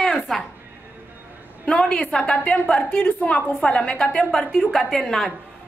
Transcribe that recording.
No disa, ka ten partidu suma ku fala, ma ka ten partidu, ka ten nada.